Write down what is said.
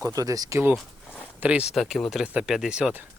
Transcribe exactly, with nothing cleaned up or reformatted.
Ото десь кіло триста, кіло триста п'ятдесят.